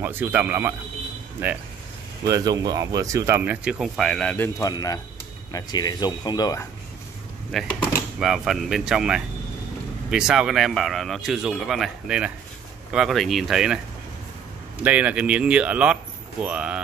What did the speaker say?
Họ sưu tầm lắm ạ. Đấy, vừa dùng họ vừa sưu tầm nhé, chứ không phải là đơn thuần là chỉ để dùng không đâu ạ. Đây, vào phần bên trong này. Vì sao cái này em bảo là nó chưa dùng các bác này? Đây này, các bác có thể nhìn thấy này. Đây là cái miếng nhựa lót của.